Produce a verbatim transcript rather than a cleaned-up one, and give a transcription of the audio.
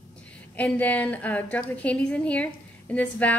And then uh, drop the candies in here. And this vow.